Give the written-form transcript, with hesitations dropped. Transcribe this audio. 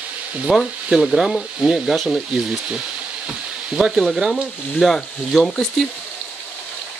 2 килограмма негашенной извести. 2 килограмма для емкости.